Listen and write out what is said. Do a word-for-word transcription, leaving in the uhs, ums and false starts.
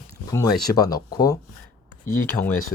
분모에 집어넣고 이 경우의 수.